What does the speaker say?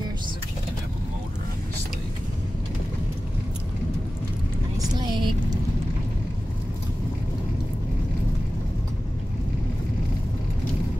If you can have a motor on this lake. Nice lake.